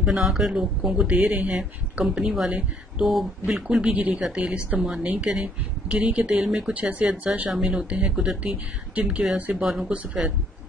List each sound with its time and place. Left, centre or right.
0.0 s speech: centre
0.6 s speech: centre
3.0 s speech: centre
3.5 s speech: centre
6.3 s speech: centre
6.7 s speech: right
7.5 s speech: centre
7.9 s speech: centre
9.5 s speech: centre